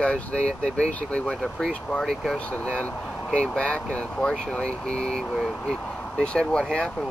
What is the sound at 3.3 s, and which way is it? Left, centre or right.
Speech, centre.